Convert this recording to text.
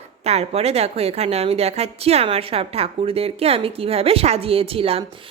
তারপরে দেখো এখানে আমি দেখাচ্ছি আমার সব ঠাকুরদেরকে আমি কিভাবে সাজিয়েছিলাম।